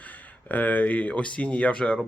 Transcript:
Осінні я вже робив.